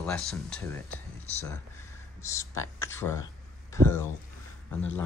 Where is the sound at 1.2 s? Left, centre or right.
Centre.